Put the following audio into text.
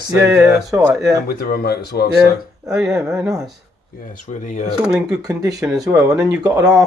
Yeah, that's right. Yeah, and with the remote as well. Yeah. So. Oh yeah, very nice. Yeah, it's really. It's all in good condition as well. And then you've got an